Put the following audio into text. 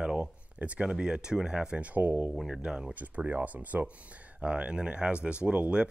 Metal, it's going to be a 2.5 inch hole when you're done, which is pretty awesome. So, and then it has this little lip.